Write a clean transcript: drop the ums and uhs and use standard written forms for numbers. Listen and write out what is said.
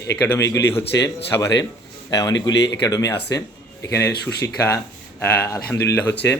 একাডেমিগুলি হচ্ছে সাভারে অনেকগুলি একাডেমি আছে। এখানে সুশিক্ষা আলহামদুলিল্লাহ হচ্ছে।